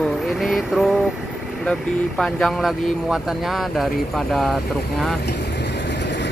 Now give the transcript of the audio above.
Ini truk lebih panjang lagi muatannya daripada truknya.